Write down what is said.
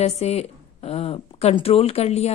से कंट्रोल कर लिया।